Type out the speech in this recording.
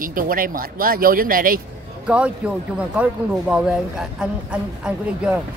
Chuyện chùa ở đây mệt quá, vô vấn đề đi. Có chùa mà có con rùa bò về, anh có đi chưa?